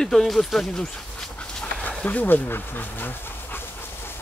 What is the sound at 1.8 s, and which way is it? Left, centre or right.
Speech, left.